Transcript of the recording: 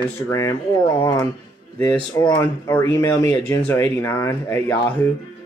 Instagram or on this, or email me at jinzo89@yahoo.